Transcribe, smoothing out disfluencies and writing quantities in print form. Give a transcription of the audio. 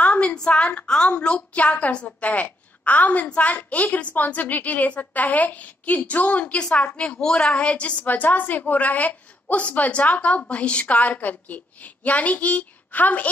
आम इंसान, आम लोग क्या कर सकता है? आम इंसान एक रिस्पॉन्सिबिलिटी ले सकता है कि जो उनके साथ में हो रहा है, जिस वजह से हो रहा है, उस वजह का बहिष्कार करके, यानी कि हम।